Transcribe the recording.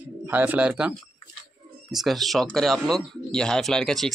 High flyer का, इसका शौक करें आप लोग। ये हाई फ्लायर का चिक्स।